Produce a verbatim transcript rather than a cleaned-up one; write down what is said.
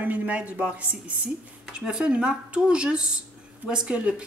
Un millimètre du bord ici, ici. Je me fais une marque tout juste où est-ce que le